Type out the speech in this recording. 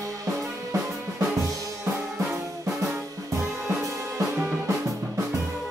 (no speech)